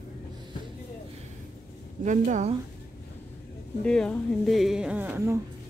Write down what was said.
Ganda ah. Hindi ah, hindi ano.